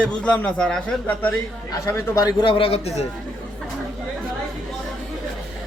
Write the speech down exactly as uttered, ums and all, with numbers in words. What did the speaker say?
বুঝলাম না স্যার, আসেন তাড়াতাড়ি, আসামি তো বাড়ি ঘোরাফেরা করতেছে।